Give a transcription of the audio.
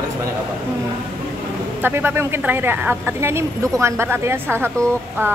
Sebanyak apa? Tapi Pak mungkin terakhir ya, artinya ini dukungan Barat artinya salah satu.